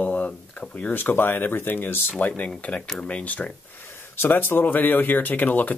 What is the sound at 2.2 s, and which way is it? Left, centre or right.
Speech, left.